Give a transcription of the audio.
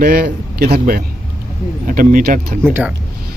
কি থাকবে? একটা মিটার থাকবে। মিটার।